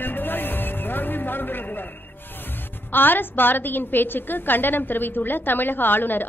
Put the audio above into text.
RS பாரதியின் பேச்சுக்கு கண்டனம் தெரிவித்துள்ள தமிழக ஆளுநர்.